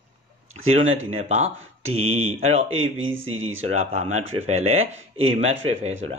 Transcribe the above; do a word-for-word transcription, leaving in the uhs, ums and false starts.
သုညနဲ့ D နဲ့ပေါင်း D။ အဲ့တော့ A B C D ဆိုတာဘာ matrix ပဲလဲ။ A matrix ပဲဆိုတာ။